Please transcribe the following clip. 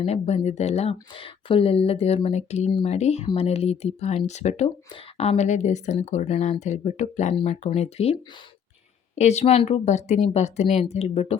ಬಂದಿದ್ದೆಲ್ಲ full ಎಲ್ಲ ದೇವ್ರ ಮನೆ ಕ್ಲೀನ್ ಮಾಡಿ ಮನೇಲಿ ದೀಪ ಅಂಟಿಸ್ಬಿಟ್ಟು ಆಮೇಲೆ ದೇವಸ್ಥಾನಕ್ಕೆ ಹೊರಡೋಣ ಅಂತ ಹೇಳ್ಬಿಟ್ಟು ಪ್ಲ್ಯಾನ್ ಮಾಡ್ಕೊಂಡಿದ್ವಿ. ಯಜಮಾನ್ರು ಬರ್ತೀನಿ ಬರ್ತೀನಿ ಅಂತ ಹೇಳ್ಬಿಟ್ಟು.